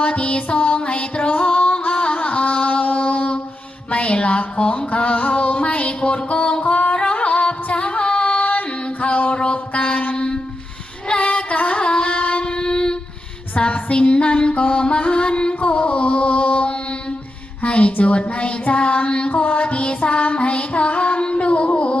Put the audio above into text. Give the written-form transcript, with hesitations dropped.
ที่สองให้ตรงเอา ไม่ลักของเขาไม่คดโกงคอร์รัปชันเคารพกัน และกัน ทรัพย์สินนั้นก็มั่นคง ให้จดให้จำข้อที่สามให้ทำด้